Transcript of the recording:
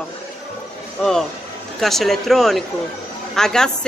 Ó, caixa eletrônico. HC.